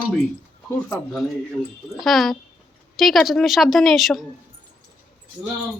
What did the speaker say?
খুব সাবধানে এমনি করে। হ্যাঁ ঠিক আছে, তুমি সাবধানে এসো। এলাম।